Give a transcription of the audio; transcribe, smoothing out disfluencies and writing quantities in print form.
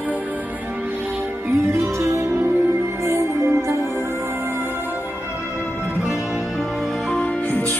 Yürüdün yanımda. Hiç.